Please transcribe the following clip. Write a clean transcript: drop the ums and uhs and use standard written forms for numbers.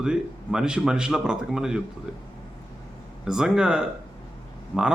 మనిషి మనిషిలా బ్రతకమని చెప్తుంది. నిజంగా మానవ.